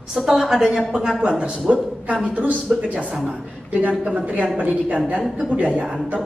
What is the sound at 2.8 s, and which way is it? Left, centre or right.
A woman's voice, right.